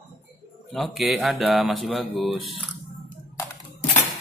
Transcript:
Oke, ada, masih bagus.